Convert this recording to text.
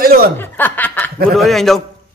Luôn. Luôn nữa đi anh đâu?